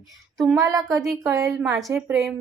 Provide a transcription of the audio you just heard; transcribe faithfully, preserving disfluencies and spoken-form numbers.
तुम्हाला कधी कळेल माझे प्रेम.